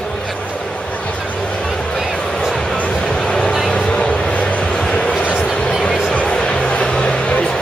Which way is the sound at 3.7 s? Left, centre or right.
Left.